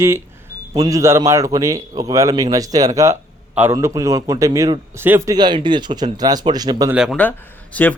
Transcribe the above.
పుంజు ధర మాట్లాడుకొని ఒకవేళ మీకు నచ్చితే కనుక ఆ రెండు పుంజులు కొనుక్కుంటే మీరు సేఫ్టీగా ఇంటికి తెచ్చుకోవచ్చండి. ట్రాన్స్పోర్టేషన్ ఇబ్బంది లేకుండా సేఫ్టీ.